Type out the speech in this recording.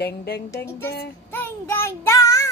Deng, deng, deng, deng. Deng, deng, deng.